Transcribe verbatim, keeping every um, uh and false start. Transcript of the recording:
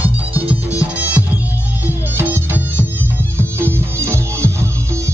(no speech)